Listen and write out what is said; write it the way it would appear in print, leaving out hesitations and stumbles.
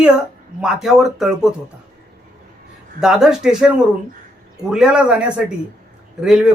माथ्यावर तळपत होता. दादर स्टेशनवरून कुर्ल्याला जाण्यासाठी रेल्वे.